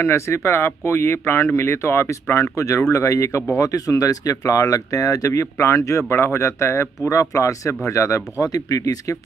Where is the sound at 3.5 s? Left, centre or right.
Left.